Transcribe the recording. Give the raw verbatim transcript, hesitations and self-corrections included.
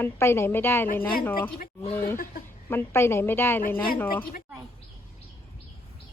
มันไปไหนไม่ได้เลยนะเนาะเลย มันไปไหนไม่ได้เลยนะเนาะ ไป